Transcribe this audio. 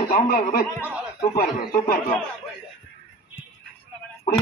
Super bro, super bro.